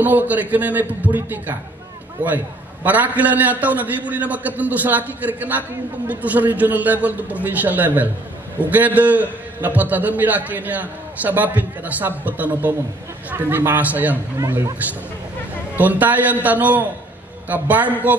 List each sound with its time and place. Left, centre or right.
0.0 s a man's voice: right
15.8 s a man's voice: right